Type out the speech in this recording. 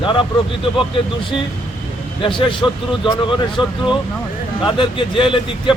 যারা প্রকৃতপক্ষে দোষী, দেশের শত্রু, জনগণের শত্রু, তাদেরকে জেলে নিক্ষেপ।